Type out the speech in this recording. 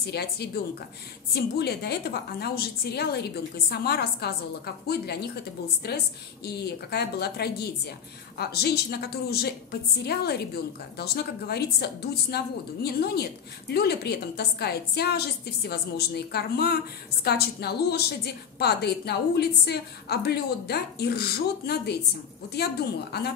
Терять ребенка. Тем более до этого она уже теряла ребенка и сама рассказывала, какой для них это был стресс и какая была трагедия. А женщина, которая уже потеряла ребенка, должна, как говорится, дуть на воду. Но нет, Лёля при этом таскает тяжести, всевозможные корма, скачет на лошади, падает на улице, об лед, да, и ржет над этим. Вот я думаю, она